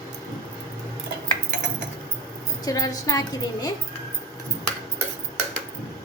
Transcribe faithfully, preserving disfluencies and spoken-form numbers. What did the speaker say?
ಚೂರು ಅರಿಶಿನ ಹಾಕಿದ್ದೀನಿ.